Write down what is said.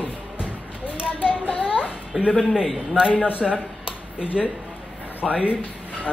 11 নেই, 9 আছে। আর এই যে 5।